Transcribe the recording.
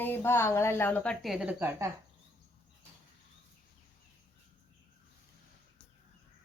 ഈ ഭാഗങ്ങളെല്ലാം ഒന്ന് കട്ട് ചെയ്തെടുക്കാം കേട്ടോ.